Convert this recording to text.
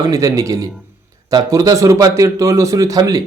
मागणी त्यांनी केली. तात्पुरत्या स्वरूपात ते टोल वसुली थांबली.